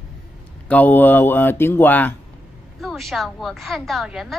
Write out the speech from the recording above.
Câu tiếng Hoa. 路上我看到人们。